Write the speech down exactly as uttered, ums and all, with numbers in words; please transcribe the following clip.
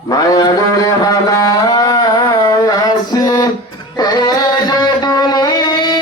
মায়া ডোরে বাঁধা আছি এই যে।